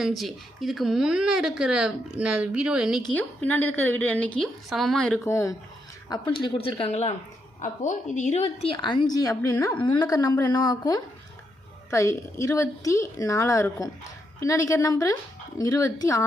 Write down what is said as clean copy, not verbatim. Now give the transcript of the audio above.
5. இதுக்கு முன்னே இருக்கிற வீடோட எண்ணிக்கையும் பின்னாடி இருக்கிற வீடோட எண்ணிக்கையும் சமமாக இருக்கும் அப்படின்னு சொல்லி கொடுத்துருக்காங்களா? அப்போது இது 25 அப்படின்னா முன்னக்கிற நம்பர் என்னவாகும்? இப்போ 24ஆக இருக்கும். பின்னாடி இருக்கிற நம்பரு 26.